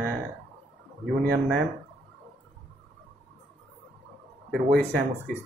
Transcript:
Union name, फिर वही same उसकी।